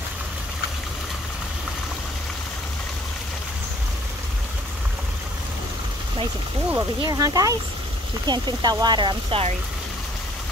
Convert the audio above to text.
Nice and cool over here, huh, guys? You can't drink that water, I'm sorry.